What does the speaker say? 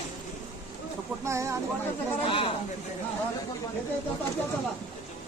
Support नाही आणि. चला.